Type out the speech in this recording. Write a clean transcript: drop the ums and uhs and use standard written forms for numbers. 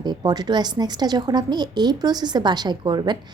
potato স্ন্যাক্সটা যখন আপনি এই প্রসেসে বাসায় করবেন,